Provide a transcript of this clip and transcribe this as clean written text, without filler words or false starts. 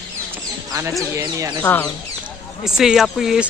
आना चाहिए नहीं आना चाहिए। इससे ही आपको ये।